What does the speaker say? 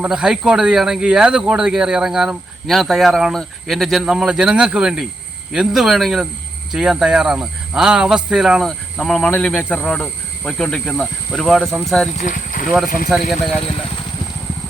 ഹൈക്കോടതിയാണെങ്കിൽ ഏത് കോടതി കയറി ഇറങ്ങാനും ഞാൻ തയ്യാറാണ്. നമ്മളെ ജനങ്ങൾക്ക് വേണ്ടി എന്ത് വേണമെങ്കിലും ചെയ്യാൻ തയ്യാറാണ്. ആ അവസ്ഥയിലാണ് നമ്മൾ മണലി മേച്ചർ റോഡ് പോയിക്കൊണ്ടിരിക്കുന്നത്. ഒരുപാട് സംസാരിക്കേണ്ട കാര്യമല്ല.